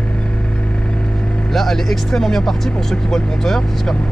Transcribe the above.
Là, elle est extrêmement bien partie pour ceux qui voient le compteur. J'espère que vous